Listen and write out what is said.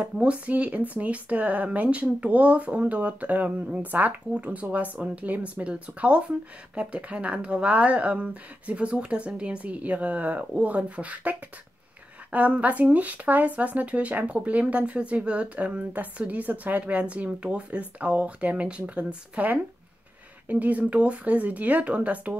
Muss sie ins nächste Menschendorf, um dort Saatgut und sowas und Lebensmittel zu kaufen. Bleibt ihr keine andere Wahl. Sie versucht das, indem sie ihre Ohren versteckt. Was sie nicht weiß, was natürlich ein Problem dann für sie wird, dass zu dieser Zeit, während sie im Dorf ist, auch der Menschenprinz Fan in diesem Dorf residiert und das Dorf